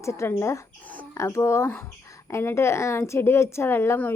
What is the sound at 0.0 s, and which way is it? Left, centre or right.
A woman's voice, left.